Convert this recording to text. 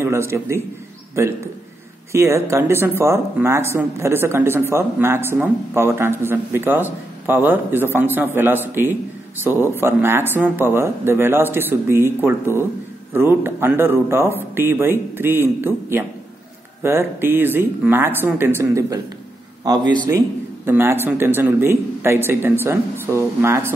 Velocity of the belt. Here condition for maximum, there is a condition for maximum power transmission, because power is a function of velocity. So for maximum power, the velocity should be equal to root under root of T by 3 into M, where T is the maximum tension in the belt. Obviously the maximum tension will be tight side tension. So maximum